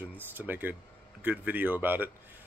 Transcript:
To make a good video about it.